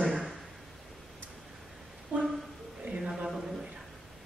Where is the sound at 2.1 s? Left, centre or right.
Right.